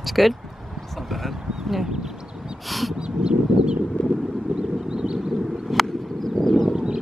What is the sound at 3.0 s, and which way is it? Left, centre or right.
Crow, right.